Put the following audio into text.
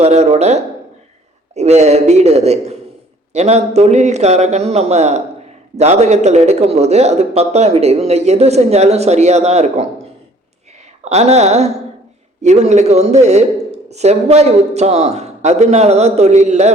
வீடு அது. ஏன்னா தொழில்காரகன் நம்ம ஜாதகத்தில் எடுக்கும்போது அது 10ஆம் வீடு. இவங்க எது செஞ்சாலும் சரியாக தான் இருக்கும். ஆனால் இவங்களுக்கு வந்து செவ்வாய் உச்சம், அதனால தான் தொழிலில்.